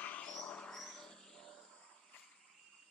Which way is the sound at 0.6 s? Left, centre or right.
Centre.